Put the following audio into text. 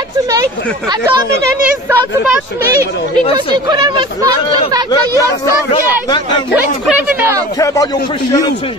To make a dominant insult about me because you couldn't respond to the fact that you associate with criminals. I don't care about your Christianity.